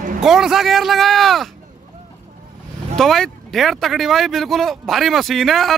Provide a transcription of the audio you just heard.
कौन सा गियर लगाया? तो भाई ढेर तगड़ी भाई, बिल्कुल भारी मशीन है। और।